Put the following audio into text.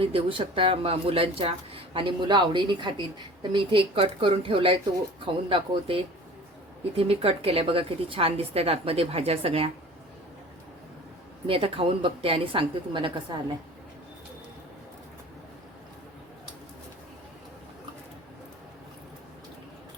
देऊ शकता मुलांच्या आणि मुलं आवडीने खातील. तर मी इथे एक कट करून ठेवला आहे, तो खाऊन दाखवते. इथे मी कट केला आहे, बघा किती छान दिसत आहेत आतमध्ये भाज्या सगळ्या. मी आता खाऊन बघते आणि सांगते तुम्हाला कसा आलाय.